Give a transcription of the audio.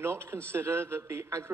Not consider that the